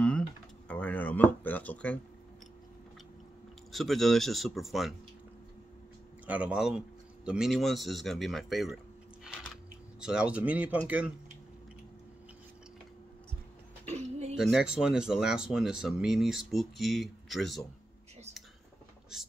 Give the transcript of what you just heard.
I ran out of milk, but that's okay. Super delicious, super fun. Out of all of them, the mini ones is going to be my favorite. So that was the mini pumpkin. The next one is the last one. It's a mini spooky drizzle.